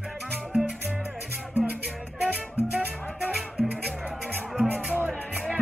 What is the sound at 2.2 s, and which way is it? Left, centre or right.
Music, right.